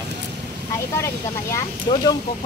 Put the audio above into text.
Ah, ikaw ra gamay ya? Dodong ko.